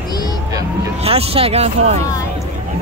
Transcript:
Yeah. Hashtag Antoine.